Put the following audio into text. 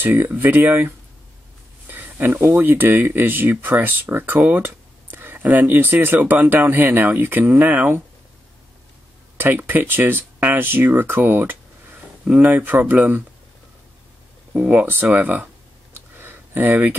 To video, and all you do is you press record, and then you see this little button down here now. You can now take pictures as you record, no problem whatsoever. There we go.